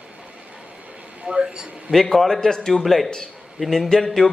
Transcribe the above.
We call it as tube light. In Indian tube.